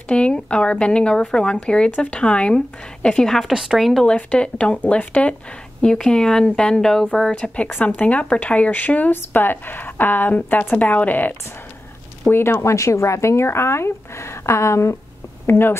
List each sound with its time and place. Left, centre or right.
0.1 s speech: left
3.5 s speech: centre
4.0 s speech: left
5.8 s speech: centre
7.7 s a woman's voice: left
9.1 s a woman's voice: left
12.3 s speech: left
12.6 s speech: left
15.4 s speech: left